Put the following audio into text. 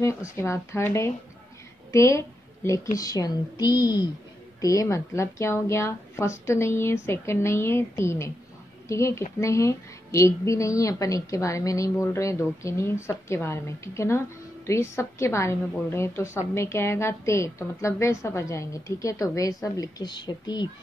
उसके बाद थर्ड है ते लेखिष्यन्ति। ते मतलब क्या हो गया, फर्स्ट नहीं है, सेकंड नहीं है, तीन है, ठीक है। कितने हैं, एक भी नहीं है, अपन एक के बारे में नहीं बोल रहे हैं, दो के नहीं, सबके बारे में, ठीक है ना। तो ये सब के बारे में बोल रहे हैं, तो सब में क्या आएगा, ते, तो मतलब वे सब आ जाएंगे, ठीक है। तो वे सब लिखिष्यति।